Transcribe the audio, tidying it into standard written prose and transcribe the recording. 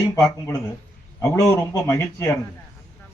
பார்க்கும் பொழுது அவ்வளோ ரொம்ப மகிழ்ச்சியா இருந்தது.